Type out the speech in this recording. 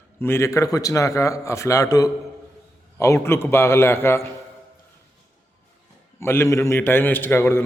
మీరు ఎక్కడికి వచ్చినాక ఆ ఫ్లాటు అవుట్లుక్ బాగలేక మళ్ళీ మీరు మీ టైం వేస్ట్ కాకూడదు.